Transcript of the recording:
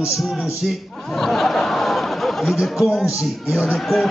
Solo sì. I de Consi, i de.